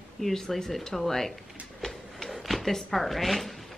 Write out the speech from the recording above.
You just lace it till like this part, right?